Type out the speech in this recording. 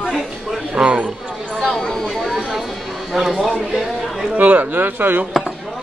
Oh. Look at that, did I tell you?